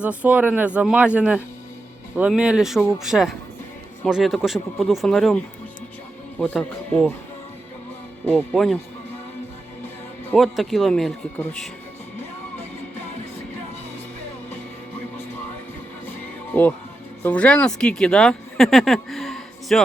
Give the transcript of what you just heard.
Засорене, замазане, ламелі, що вообще. Може, я також ще попаду фонарем. Отак, о. О, поняв. От такі ламельки, коротше. О, то вже наскільки, да? Все.